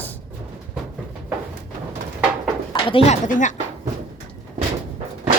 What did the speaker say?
Pati nga, pati nga.